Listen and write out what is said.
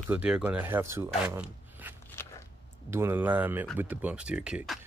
Because they're going to have to do an alignment with the Bumpsteer kit.